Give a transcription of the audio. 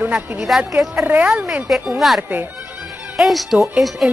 Una actividad que es realmente un arte. Esto es el